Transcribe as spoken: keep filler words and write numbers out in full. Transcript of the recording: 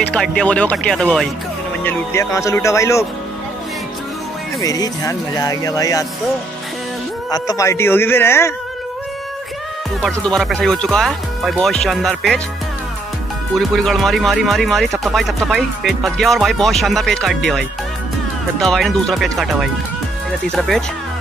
पेच काट दिया, वो देखो कट के आता हुआ भाई। मंजा लूट लिया, कहाँ से लूटा भाई लोग? मेरी जान मजा आ गया भाई, आज तो आज तो पार्टी होगी फिर है। ऊपर से दोबारा पैसा ही हो चुका है भाई, बहुत शानदार पेच, पूरी पूरी गड़ मारी मारी मारी मारी, थपथपाई थपथपाई, पेच फंस गया और भाई बहुत शानदार पेच काट दिया भाई। दद्दा भाई ने दूसरा पेच काटा भाई, तीसरा पेच।